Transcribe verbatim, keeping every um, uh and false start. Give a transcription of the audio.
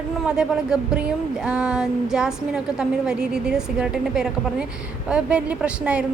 അതേപോലെ ഗബ്രിയും ജാസ്മിനൊക്കെ തമ്മിൽ വലിയ രീതിയിൽ സിഗരറ്റിന്റെ പേരൊക്കെ പറഞ്ഞ് വലിയ പ്രശ്നമായിരുന്നു.